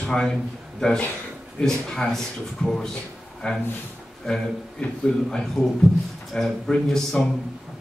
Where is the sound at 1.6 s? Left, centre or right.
Centre.